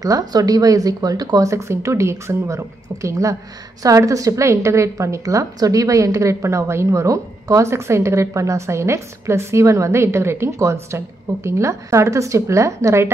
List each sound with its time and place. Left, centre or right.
0.0 s a woman's voice: right